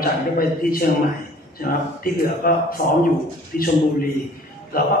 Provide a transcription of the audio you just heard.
จันทร์ก็ไปที่เชียงใหม่ใช่ไหมครับที่เหลือก็ซ้อมอยู่ที่ชลบุรีเราก็